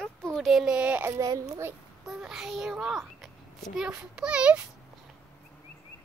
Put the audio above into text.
Food in it, and then like live at Hanging Rock. It's a beautiful place.